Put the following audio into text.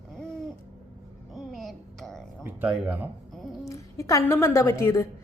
മിഠായി വേണം. ഈ കണ്ണും എന്താ പറ്റിയത്?